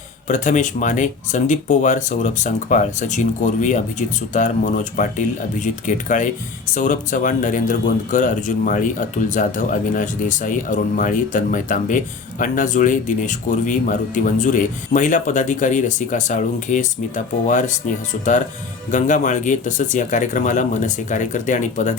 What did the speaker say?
प्रथमेश माने, संदीप पोवार, सौरभ संखपाळ, सचिन कोरवी, अभिजित सुतार, मनोज पाटील, अभिजित केटकाळे, सौरभ चव्हाण, नरेंद्र गोंदकर, अर्जुन माळी, अतुल जाधव, अविनाश देसाई, अरुण माळी, तन्मय तांबे, अण्णा जुळे, दिनेश कोरवी, मारुती वंजुरे, महिला पदाधिकारी रसिका साळुंखे, स्मिता पोवार, स्नेह सुतार, गंगा माळगे तसंच या कार्यक्रमाला मनसे कार्यकर्ते आणि पदाधिकारी.